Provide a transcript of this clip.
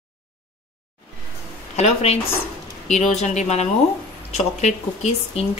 Hello friends, ఈరోజు అండి మనము చాక్లెట్ కుకీస్.